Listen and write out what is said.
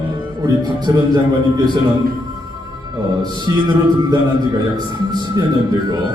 우리 박철언 장관님께서는 시인으로 등단한 지가 약 30여 년 되고.